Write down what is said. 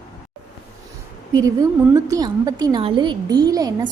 பிரிவு 354 டியில் என்ன